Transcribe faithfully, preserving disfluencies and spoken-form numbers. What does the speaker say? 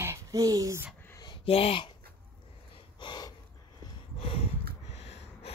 Please. Yeah.